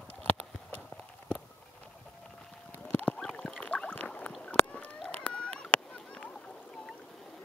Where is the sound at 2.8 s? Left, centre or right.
Left.